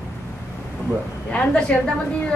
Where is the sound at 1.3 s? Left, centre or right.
Left.